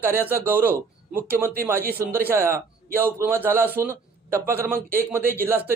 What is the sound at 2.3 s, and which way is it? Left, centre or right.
A man's voice, centre.